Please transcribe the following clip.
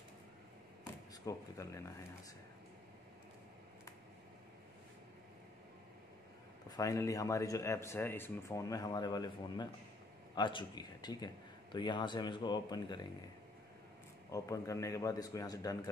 इसको ओके कर लेना है यहाँ से। तो फाइनली हमारी जो ऐप्स है इसमें फ़ोन में, हमारे वाले फ़ोन में आ चुकी है, ठीक है। तो यहाँ से हम इसको ओपन करेंगे। ओपन करने के बाद इसको यहाँ से डन कर।